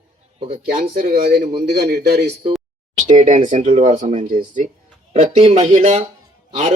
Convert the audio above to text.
ఒక క్యాన్సర్ వ్యాధిని ముందుగా నిర్ధారిస్తూ state and central వారు సంబంధించి ప్రతి మహిళ.